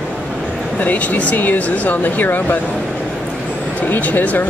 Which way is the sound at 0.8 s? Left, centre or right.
Left.